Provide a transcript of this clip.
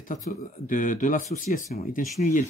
De l'association. إذا شنو هي؟